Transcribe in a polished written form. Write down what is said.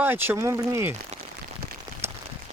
Чому б ні?